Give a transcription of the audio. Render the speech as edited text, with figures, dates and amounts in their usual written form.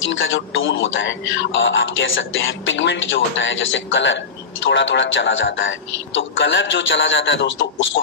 का जो टोन होता है, आप कह सकते हैं पिगमेंट जो होता है, जैसे कलर थोड़ा थोड़ा चला जाता है, तो कलर जो चला जाता है दोस्तों उसको।